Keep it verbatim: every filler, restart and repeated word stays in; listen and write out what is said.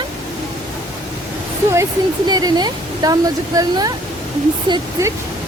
Su esintilerini, damlacıklarını hissettik.